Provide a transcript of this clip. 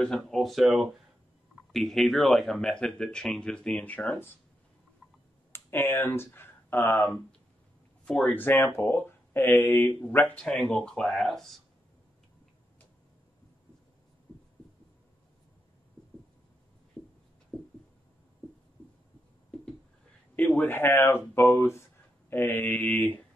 And also behavior, like a method that changes the insurance. And for example, a rectangle class it would have both a